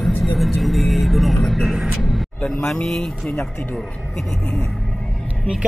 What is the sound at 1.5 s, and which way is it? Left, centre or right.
Vehicle, centre.